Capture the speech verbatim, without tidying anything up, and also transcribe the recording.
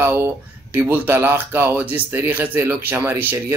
हो, टिबुल तलाक का हो, जिस तरीके से लोग हमारी शरीयत।